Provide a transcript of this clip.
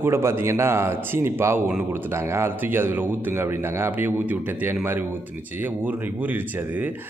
கூட பார்த்தீங்கன்னா சீனி பாவு ஒன்று கொடுத்துட்டாங்க. அதை தூக்கி அதில் ஊற்றுங்க அப்படின்னாங்க. அப்படியே ஊற்றி விட்டேன். தேன் மாதிரி ஊற்றுனுச்சு, ஊறிடுச்சு அது.